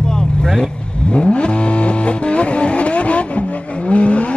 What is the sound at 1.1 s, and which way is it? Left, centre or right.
Vehicle, left.